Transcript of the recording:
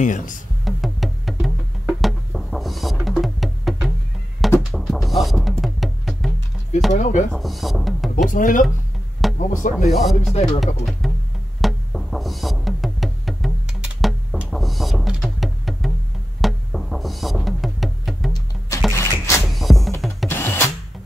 Hands. Fits right on, guys. Are the bolts lining up? I'm almost certain they are. Let me stagger a couple of them.